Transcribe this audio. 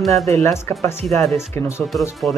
Una de las capacidades que nosotros podemos